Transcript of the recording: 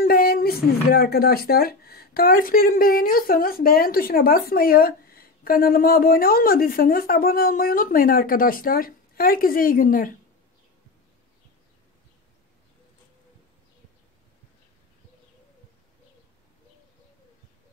Beğenmişsinizdir arkadaşlar. Tariflerimi beğeniyorsanız beğen tuşuna basmayı, kanalıma abone olmadıysanız abone olmayı unutmayın arkadaşlar. Herkese iyi günler.